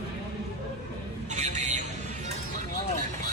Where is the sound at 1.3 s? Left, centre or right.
Right.